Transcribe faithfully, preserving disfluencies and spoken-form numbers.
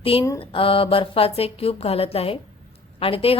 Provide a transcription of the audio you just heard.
तीन बर्फाचे क्यूब घालत आहे आणि ते.